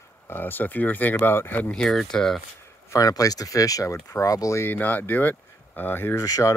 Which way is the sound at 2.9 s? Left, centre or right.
Left.